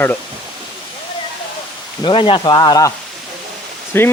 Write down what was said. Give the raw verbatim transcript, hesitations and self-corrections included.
నువ్వేం చేస్తావా? రా స్విమ్మింగ్.